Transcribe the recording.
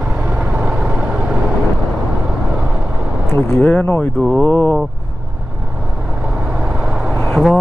ಏನೋ ಇದು.